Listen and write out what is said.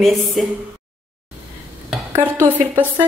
месте. Картофель посолю.